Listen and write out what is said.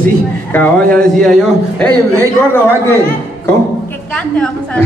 Sí, cabal, ya decía yo. Ey, ey, gordo, ¿va que? ¿Cómo? Que cante, vamos a ver.